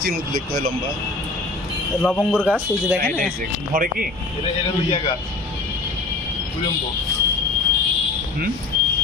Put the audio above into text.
মধ্যে দেখতে হয় লম্বা। লবঙ্গর গাছ, এই যে দেখেন। ধরে কি? এটা হলো ইয়া গাছ, উলম্ব। হুম।